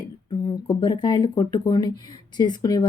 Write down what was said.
కొబ్బరికాయలు కొట్టుకొని చేసుకునే.